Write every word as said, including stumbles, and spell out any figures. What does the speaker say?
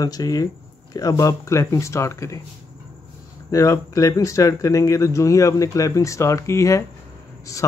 चाहिए कि अब आप क्लैपिंग स्टार्ट करें। जब आप क्लैपिंग स्टार्ट करेंगे तो जो ही आपने क्लैपिंग स्टार्ट की है।